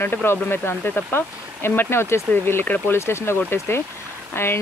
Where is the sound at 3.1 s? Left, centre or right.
Left.